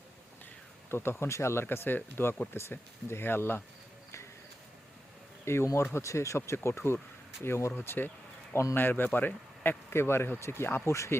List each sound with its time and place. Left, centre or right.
0.9 s speech: left
1.7 s speech: left
5.5 s speech: left
10.8 s speech: left